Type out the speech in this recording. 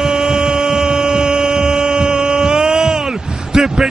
De